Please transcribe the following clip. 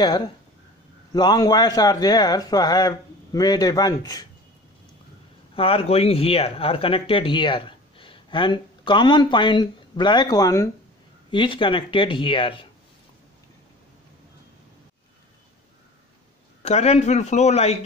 Here, long wires are there, so I have made a bunch, are going here, are connected here, and common point, black one, is connected here. Current will flow like